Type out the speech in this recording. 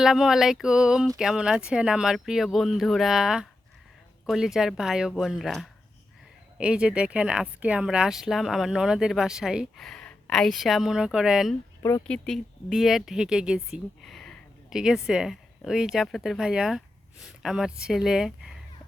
আসসালামু আলাইকুম, কেমন আছেন আমার প্রিয় বন্ধুরা, কলিজার ভাই ও বোনরা? এই যে দেখেন, আজকে আমরা আসলাম আমার ননদের বাসায়। আইসা মনে করেন প্রকৃতি দিয়ে ঢেকে গেছি, ঠিক আছে? ওই যে আপনাদের ভাইয়া, আমার ছেলে।